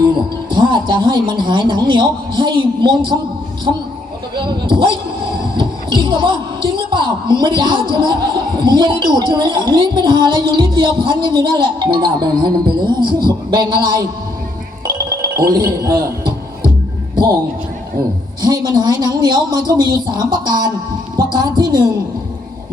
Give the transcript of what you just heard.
เหรอ ถ้าจะให้มันหายหนังเหนียว ให้มนต์คำ เฮ้ย จริงเหรอวะจริงหรือเปล่า มึงไม่ได้ดูดใช่ไหมมึงไม่ได้ดูดใช่ไหมเนี่ย ลิ้นเป็นหาอะไรอยู่ลิ้นเดียวพันกันอยู่นั่นแหละ ไม่น่าแบ่งให้มันไปเลย แบ่งอะไร โอเล่ เออพง เออ ให้มันหายหนังเหนียวมันก็มีอยู่สามประการ ประการที่หนึ่ง